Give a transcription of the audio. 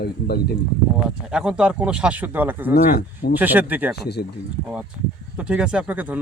বাকিটা বিক্রি। ও আচ্ছা, এখন তো আর কোনো শ্বাস দেওয়া লাগতেছে না, না, কোনো শেষের দিকে এখন। শেষের দিকে। ও আচ্ছা, তো ঠিক আছে, আপনাকে ধন্যবাদ।